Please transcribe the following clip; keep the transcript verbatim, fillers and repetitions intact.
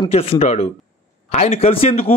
చేస్తుంటాడు. ఆయన కలిసేందుకు.